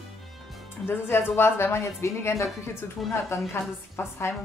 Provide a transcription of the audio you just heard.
Und das ist ja sowas, wenn man jetzt weniger in der Küche zu tun hat, dann kann das was sein,